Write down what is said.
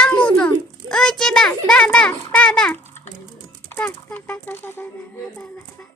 Buldum. Önce ben. Ben. Ben.